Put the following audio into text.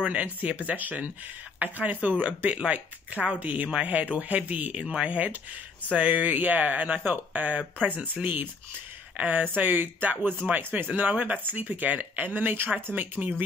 An entity, a possession, I kind of feel a bit like cloudy in my head or heavy in my head. So yeah, and I felt presence leave. So that was my experience. And then I went back to sleep again, and then they tried to make me